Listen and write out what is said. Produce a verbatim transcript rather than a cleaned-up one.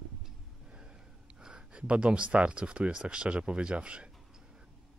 Chyba dom starców tu jest, tak szczerze powiedziawszy.